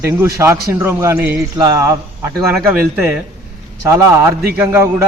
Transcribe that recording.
Dengue shock syndrome కానీ ఇట్లా అటు కనుక వెళ్తే చాలా ఆర్థికంగా కూడా.